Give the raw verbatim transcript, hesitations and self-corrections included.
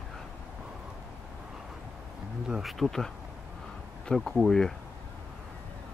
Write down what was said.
Да, что-то такое.